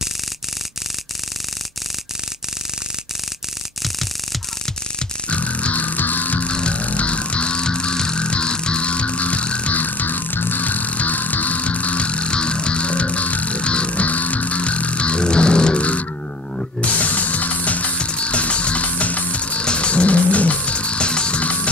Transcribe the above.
(no speech)